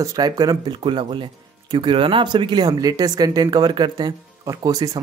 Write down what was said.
Subscribe करना बिल्कुल ना भूलें, क्योंकि रोजाना आप सभी के लिए हम latest content cover करते हैं और कोशिश हम।